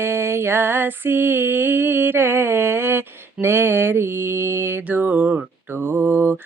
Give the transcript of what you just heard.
ಸೀರೆ ನೆರಿದುಟ್ಟು.